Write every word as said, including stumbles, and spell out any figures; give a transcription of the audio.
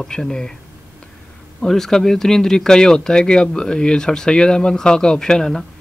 Option A. और इसका बेहतरीन तरीका ये होता है कि अब ये सर सैयद अहमद ख़ां का ऑप्शन है ना।